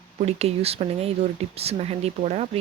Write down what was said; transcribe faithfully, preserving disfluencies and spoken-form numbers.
பிடிக்க யூஸ் பண்ணுங்கள். இது ஒரு டிப்ஸ் மெஹந்தி போட. அப்புறம்.